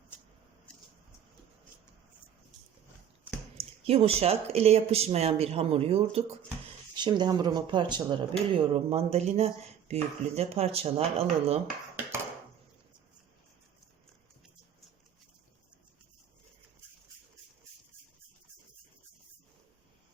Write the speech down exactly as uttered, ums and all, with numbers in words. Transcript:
Yumuşak, ele yapışmayan bir hamur yoğurduk. Şimdi hamurumu parçalara bölüyorum. Mandalina büyüklüğünde parçalar alalım.